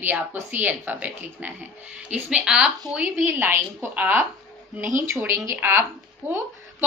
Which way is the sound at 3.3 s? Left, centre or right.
Right.